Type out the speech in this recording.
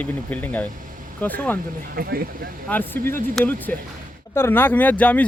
ની ફિલ્ડિંગ આવે. કશો વાંધો નહીં, આરસીબી તો જીતેલું જ છે. ખતરનાક મેચ જામી.